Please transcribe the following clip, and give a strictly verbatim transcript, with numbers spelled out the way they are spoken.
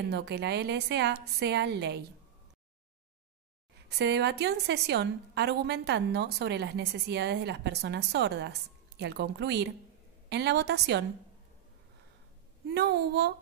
Que la L S A sea ley. Se debatió en sesión argumentando sobre las necesidades de las personas sordas y al concluir, en la votación, no hubo.